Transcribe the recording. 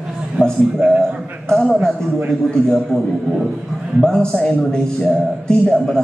Mas Gibran, kalau nanti 2030 bangsa Indonesia tidak berhasil.